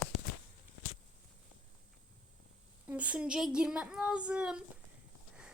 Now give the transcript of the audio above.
Sunucuya girmem lazım.